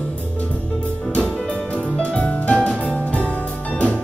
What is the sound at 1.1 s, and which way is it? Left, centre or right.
Music, left.